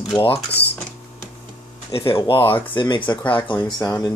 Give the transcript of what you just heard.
Walks. If it walks, it makes a crackling sound and